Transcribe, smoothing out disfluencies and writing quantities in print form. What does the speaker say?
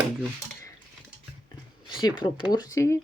Всі пропорції.